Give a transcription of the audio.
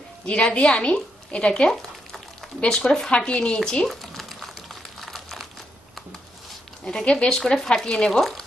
জিরা দিয়ে আমি এটাকে বেশ করে ফাটিয়ে নিয়েছি। এটাকে বেশ করে ফাটিয়ে নেব।